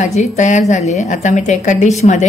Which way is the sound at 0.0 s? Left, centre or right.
Left.